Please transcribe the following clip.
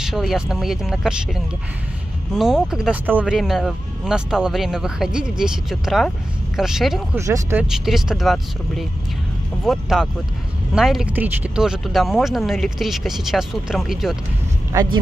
Решила ясно, мы едем на каршеринге. Но когда настало время выходить в 10 утра, каршеринг уже стоит 420 рублей. Вот так вот. На электричке тоже туда можно, но электричка сейчас утром идет 1